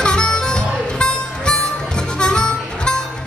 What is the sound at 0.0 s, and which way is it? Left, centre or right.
Harmonica, centre.